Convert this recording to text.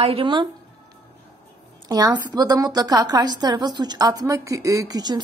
Ayrımı yansıtmada mutlaka karşı tarafa suç atma, küçümseme.